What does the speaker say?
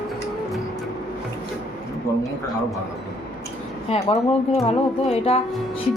গরম গরম খেলে আরও ভালো লাগবে। হ্যাঁ, গরম গরম খেলে ভালো হতো। এটা।